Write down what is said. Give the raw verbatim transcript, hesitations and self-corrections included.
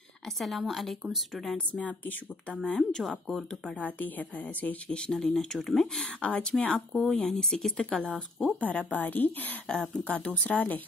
अस्सलामुअलैकुम स्टूडेंट्स, मैं आपकी शुगुफ्ता मैम जो आपको उर्दू पढ़ाती है फैज़ एजुकेशनल इंस्टीट्यूट में। आज मैं आपको यानी सिक्स्थ क्लास को बाराबारी का दूसरा।